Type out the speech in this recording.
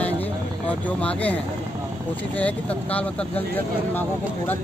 और जो मांगे हैं कोशिश है कि तत्काल मतलब जल्द से जल्द उन मांगों को पूरा।